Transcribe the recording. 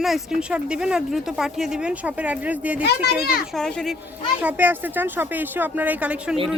না, স্ক্রিনশট দিবেন আর দ্রুত পাঠিয়ে দিবেন। শপের অ্যাড্রেস দিয়ে দিচ্ছি, কেউ যদি সরাসরি শপে আসতে চান শপে এসেও আপনারা এই কালেকশনগুলো।